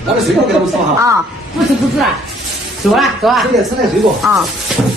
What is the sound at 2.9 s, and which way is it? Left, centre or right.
Speech, centre.